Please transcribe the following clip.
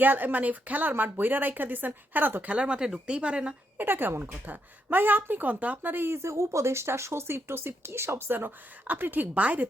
মানে খেলার মাঠ বইরা রাইখা দিছেন, হেরা তো খেলার মাঠে ঢুকতেই পারে না। এটা কেমন কথা ভাই? আপনি কন তো, আপনার এই যে উপদেষ্টা সচিব টসিব কি সব যেন, আপনি ঠিক বাইরে।